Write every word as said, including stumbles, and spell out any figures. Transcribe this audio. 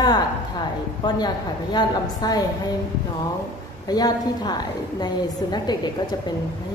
าธิถ่ายป้อนยาถ่ายพยาธิลำไส้ให้น้องพยาธิที่ถ่ายในสุนัขเด็กๆก็จะเป็นพ